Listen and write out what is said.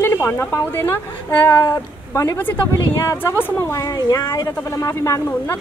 भन्न पाउँदैन। भनेपछि तपाईँले यहाँ जबसम्म उहाँ यहाँ आएर तपाईँलाई माफी माग्नुहुन्न।